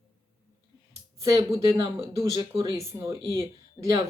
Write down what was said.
Це буде нам дуже корисно і для